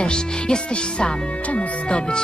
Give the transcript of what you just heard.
Jesteś sam, czemu zdobyć?